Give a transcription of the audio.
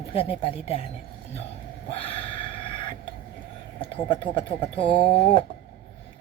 เพื่อนในปาริดาเนี่ยเนาะว้า ปะโทปะโทปะโทปะโท